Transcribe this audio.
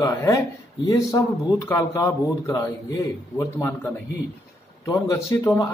है, ये सब भूतकाल का बोध कराएंगे, वर्तमान का नहीं। त्वम गच्छसि, त्वम।